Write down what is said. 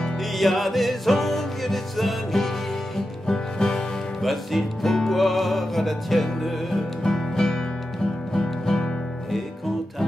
Il y a des envieux des amis, vas-y pour boire à la tienne. Et quand un